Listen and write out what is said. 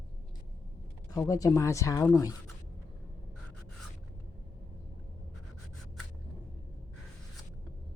เขาก็จะมาเช้าหน่อย